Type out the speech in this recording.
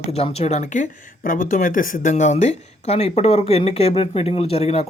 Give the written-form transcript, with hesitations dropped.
జమ చేయడానికి ప్రభుత్వం అయితే సిద్ధంగా ఉంది. కానీ ఇప్పటి వరకు ఎన్ని కేబినెట్ మీటింగులు జరిగినా.